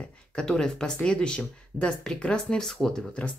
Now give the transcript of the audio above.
которая в последующем даст прекрасные всходы. Вот.